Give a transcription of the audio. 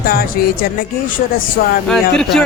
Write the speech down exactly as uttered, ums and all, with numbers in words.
ಶ್ರೀ ಚೆನ್ನಕೇಶ್ವರ ಸ್ವಾಮಿಯ. ತಿರುಗಿ.